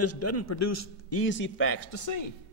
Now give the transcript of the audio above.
Doesn't produce easy facts to see.